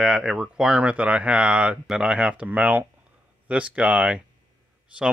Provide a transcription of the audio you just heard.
That a requirement that I had that I have to mount this guy.